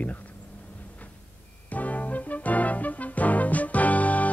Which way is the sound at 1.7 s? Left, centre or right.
Left.